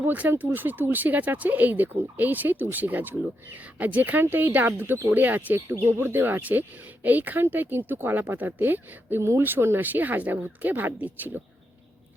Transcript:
বলছিলাম তুলসী তুলসী গাছ আছে, এই দেখুন এই সেই তুলসী গাছগুলো। আর যেখানটায় এই ডাব দুটো পড়ে আছে, একটু গোবর দেওয়া আছে, এইখানটায় কিন্তু কলা পাতাতে ওই মূল সন্ন্যাসী হাজরা ভূতকে ভাত দিচ্ছিল।